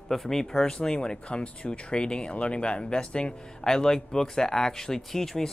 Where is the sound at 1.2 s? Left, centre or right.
Left.